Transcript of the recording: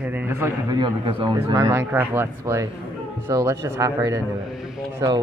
Dislike the video because Owen's This is my Minecraft Let's Play. So let's just hop right into it. So.